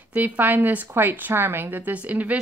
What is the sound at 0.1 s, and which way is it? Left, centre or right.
A woman's voice, right.